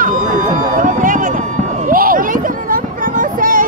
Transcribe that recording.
Tô bêbada. Feliz ano novo pra vocês.